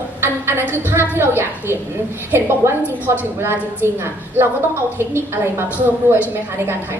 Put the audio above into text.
อันนั้นคือภาพที่เราอยากเห็น เห็นบอกว่าจริงๆ พอถึงเวลาจริงๆอ่ะเราก็ต้องเอาเทคนิคอะไรมาเพิ่มด้วยใช่ไหมคะในการถ่าย